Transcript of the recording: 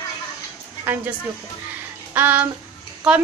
I'm just joking.